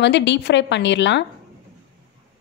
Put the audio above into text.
வந்து deep fry பண்ணிடலாம்.